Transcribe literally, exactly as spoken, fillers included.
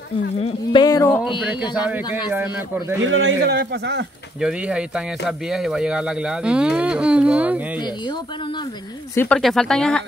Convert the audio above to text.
Uh-huh. Pero... No, pero es que sabe que ya me acordé. Yo lo hice la vez pasada. Yo dije, ahí están esas viejas y va a llegar la Gladys. Mm, dije yo, que lo hagan ellas. Dijo, pero no han venido. Sí, porque faltan esas,